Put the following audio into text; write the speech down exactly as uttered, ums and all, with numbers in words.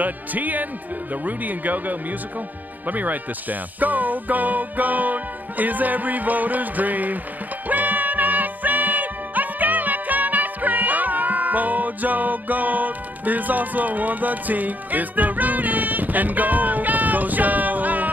The T N, the Rudy and Go-Go musical? Let me write this down. Go, go, go is every voter's dream. When I see a skeleton, I scream. Mojo Gold is also on the team. It's the Rudy and Go-Go Show.